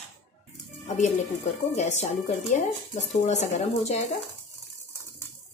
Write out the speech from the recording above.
अभी हमने कुकर को गैस चालू कर दिया है, बस थोड़ा सा गर्म हो जाएगा।